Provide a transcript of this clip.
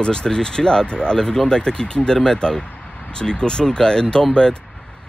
Ze 40 lat, ale wygląda jak taki Kinder Metal, czyli koszulka Entombed.